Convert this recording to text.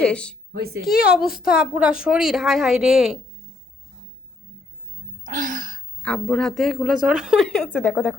শেষ। হইছে। কি অবস্থা পুরা শরীর, হায় হায় রে। আব্বুর হাতে এগুলো জড়ো হয়ে গেছে, দেখো দেখো।